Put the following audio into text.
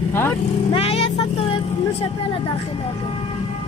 ہاں؟ میں آیا سب تو مجھ سے پہلے داخل ہو گیا۔